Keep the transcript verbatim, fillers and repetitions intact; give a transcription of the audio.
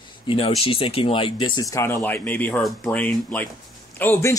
You know, she's thinking like this is kind of like maybe her brain, like, oh, eventually.